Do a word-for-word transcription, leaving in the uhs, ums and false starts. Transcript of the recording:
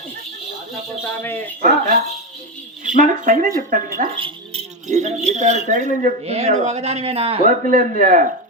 మనకు సైనా చెప్తాను కదా. ఈసారి సైగలు చెప్తుంది. ఏ నువ్వు ఒకదానివేనా? కోకిలేంది.